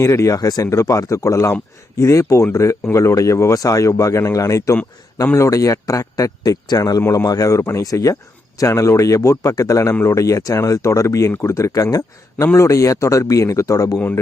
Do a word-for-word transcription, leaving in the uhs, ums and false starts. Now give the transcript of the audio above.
நேரடியாக சென்று பார்த்து கொள்ளலாம். இதே போன்று உங்களுடைய விவசாய உபகரணங்கள் அனைத்தும் நம்மளுடைய tractor tech channel மூலமாக விற்பனை செய்ய சேனலுடைய போர்ட் பக்கத்தில் நம்மளுடைய சேனல் தொடர்பு எண் கொடுத்துருக்காங்க. நம்மளுடைய தொடர்பு எண்ணுக்கு தொடர்பு கொண்டு.